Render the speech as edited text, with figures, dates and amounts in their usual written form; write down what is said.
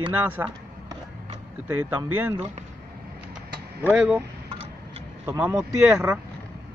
Linaza que ustedes están viendo. Luego tomamos tierra.